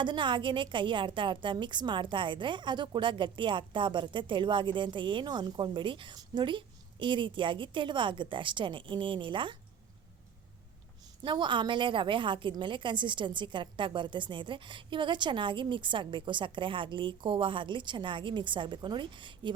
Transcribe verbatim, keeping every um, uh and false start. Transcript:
ಅದನ್ನು ಹಾಗೇ ಕೈ ಆಡ್ತಾ ಆಡ್ತಾ ಮಿಕ್ಸ್ ಮಾಡ್ತಾ ಇದ್ದರೆ ಅದು ಕೂಡ ಗಟ್ಟಿ ಆಗ್ತಾ ಬರುತ್ತೆ. ತೆಳುವಾಗಿದೆ ಅಂತ ಏನು ಅಂದ್ಕೊಂಡ್ಬೇಡಿ. ನೋಡಿ, ಈ ರೀತಿಯಾಗಿ ತೆಳುವಾಗುತ್ತೆ ಅಷ್ಟೇ, ಇನ್ನೇನಿಲ್ಲ. ನಾವು ಆಮೇಲೆ ರವೆ ಹಾಕಿದ ಮೇಲೆ ಕನ್ಸಿಸ್ಟೆನ್ಸಿ ಕರೆಕ್ಟಾಗಿ ಬರುತ್ತೆ ಸ್ನೇಹಿತರೆ. ಇವಾಗ ಚೆನ್ನಾಗಿ ಮಿಕ್ಸ್ ಆಗಬೇಕು. ಸಕ್ಕರೆ ಆಗಲಿ ಕೋವಾ ಆಗಲಿ ಚೆನ್ನಾಗಿ ಮಿಕ್ಸ್ ಆಗಬೇಕು. ನೋಡಿ.